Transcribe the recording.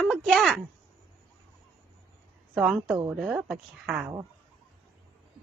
เมื่อกี้ สองโตเด้อปลาขาว